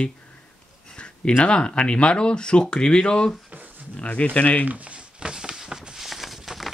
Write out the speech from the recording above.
Y nada, animaros, suscribiros. Aquí tenéis.